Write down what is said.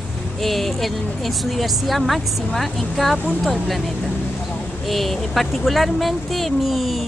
En su diversidad máxima en cada punto del planeta. Particularmente mi